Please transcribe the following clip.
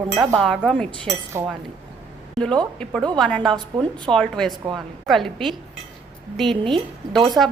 బాగా మిక్స్ చేసుకోవాలి. ఇందులో ఇప్పుడు 1.5 స్పూన్ సాల్ట్ వేసుకోవాలి. కలిపి దీన్ని దోశ.